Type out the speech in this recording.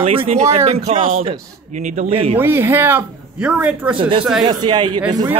Police need to have been called. You need to leave. And we have your interests at stake. SEIU. This is